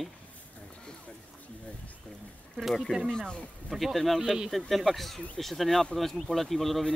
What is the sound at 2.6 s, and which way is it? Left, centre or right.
Speech, centre.